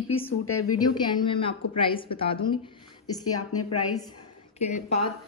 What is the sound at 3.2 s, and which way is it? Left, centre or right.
Speech, left.